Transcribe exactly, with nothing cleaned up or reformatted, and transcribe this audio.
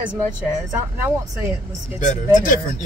As much as I, I won't say it was it's better. Better. It's different.